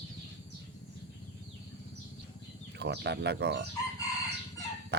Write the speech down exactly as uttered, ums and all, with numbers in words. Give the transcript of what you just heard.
ขอดรัดแล้วก็